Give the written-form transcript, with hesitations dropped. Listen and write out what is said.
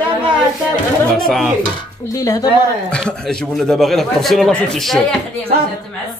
لا صافي. الليل هذا. يجيبوا لنا دابا غير التفصيل ولا شنو نتعشاو.